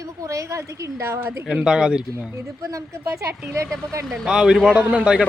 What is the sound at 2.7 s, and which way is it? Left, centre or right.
Speech, right.